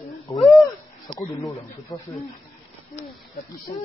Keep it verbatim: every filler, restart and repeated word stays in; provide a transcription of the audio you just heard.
Oui. C'est à cause de l'eau là, on ne peut pas faire. La puissance.